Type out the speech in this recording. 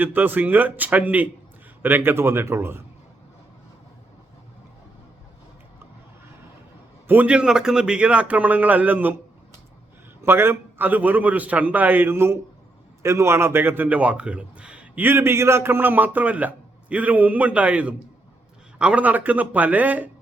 സിംഗ് ഛന്നി രംഗത്ത് വന്നിട്ടുള്ളത്. പൂഞ്ചിൽ നടക്കുന്ന ഭീകരാക്രമണങ്ങളല്ലെന്നും പകരം അത് വെറുമൊരു സ്റ്റണ്ടായിരുന്നു എന്നുമാണ് അദ്ദേഹത്തിന്റെ വാക്കുകൾ. ഈ ഒരു ഭീകരാക്രമണം മാത്രമല്ല, ഇതിനു മുമ്പുണ്ടായതും അവിടെ നടക്കുന്ന പല